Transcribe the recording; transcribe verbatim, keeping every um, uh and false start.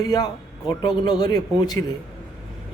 হইয়া কটক নগরে পৌঁছিলে।